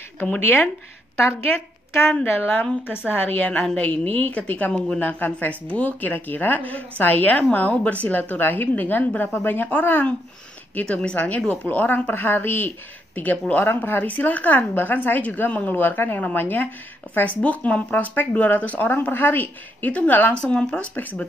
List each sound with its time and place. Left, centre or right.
0.2 s a woman's voice: left
3.5 s a woman's voice: centre
20.5 s a woman's voice: centre